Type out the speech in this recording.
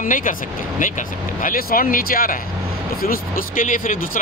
नहीं कर सकते, नहीं कर सकते। भले साउंड नीचे आ रहा है तो फिर उसके लिए फिर दूसरा।